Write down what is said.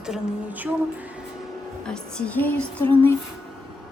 Сторони нічого, а з цієї сторони.